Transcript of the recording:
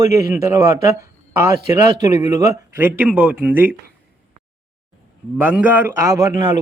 చేసిన తర్వాత ఆ స్థిరాస్తుల విలువ రెట్టింపు అవుతుంది. బంగారు ఆభరణాలు.